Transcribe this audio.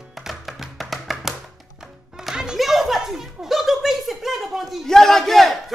Mais où vas-tu? Dans ton pays, c'est plein de bandits. Il y a la guerre.